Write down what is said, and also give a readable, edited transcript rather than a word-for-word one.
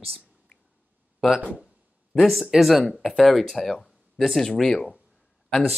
But this isn't a fairy tale. This is real. And the